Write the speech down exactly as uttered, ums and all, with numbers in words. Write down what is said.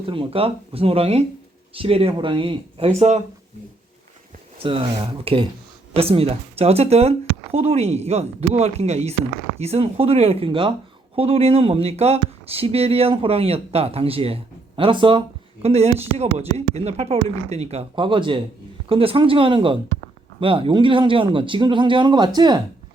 뭘까? 무슨 호랑이? 시베리안 호랑이. 알겠어? 자, 오케이. 됐습니다. 자, 어쨌든 호돌이, 이건 누가 가르친가? it은. It은 호돌이 가르친가? 호돌이는 뭡니까? 시베리안 호랑이였다, 당시에. 알았어? 근데 얘는 시제가 뭐지? 옛날 팔팔 올림픽 때니까 과거지. 근데 상징하는 건 뭐야? 용기를 상징하는 건 지금도 상징하는 거 맞지?